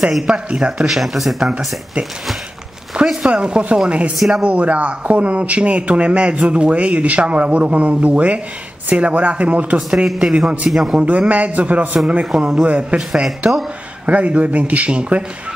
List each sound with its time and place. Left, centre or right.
0.3 s a man's voice: right
0.8 s speech: centre
2.9 s a sound: centre
3.3 s a man's voice: centre
10.7 s a man's voice: centre
11.0 s a man's voice: right
12.3 s a man's voice: centre